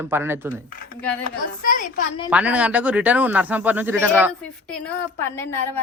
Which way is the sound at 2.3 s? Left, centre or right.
Centre.